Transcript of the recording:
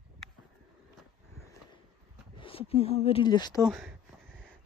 Чтоб не говорили, что